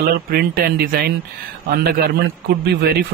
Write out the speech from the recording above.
Color, print and design on the garment could be vary.